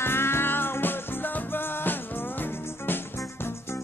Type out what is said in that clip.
I was a lover.